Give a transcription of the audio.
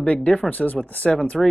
Big differences with the 7.3